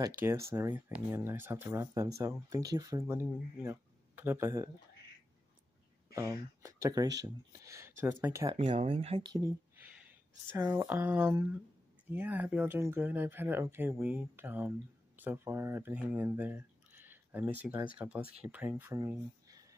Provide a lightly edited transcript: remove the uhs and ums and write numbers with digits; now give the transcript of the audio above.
Got gifts and everything, and I just have to wrap them. So thank you for letting me put up a decoration. So that's my cat meowing. Hi, kitty. So, yeah, I hope you're all doing good. I've had an okay week so far. I've been hanging in there. I miss you guys. God bless. Keep praying for me.